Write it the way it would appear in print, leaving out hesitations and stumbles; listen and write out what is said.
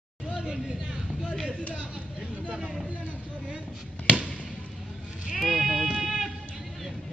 ஓ, out.